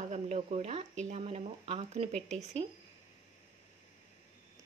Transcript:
భాగంలో కూడా ఇలా మనము ఆకును పెట్టేసి.